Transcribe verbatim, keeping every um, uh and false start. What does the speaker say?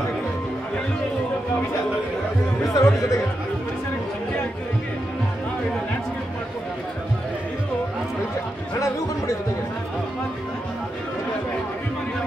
ಅಣ್ಣ ನೀವು ಬಂದ್ಬಿಡಿ ಜೊತೆಗೆ.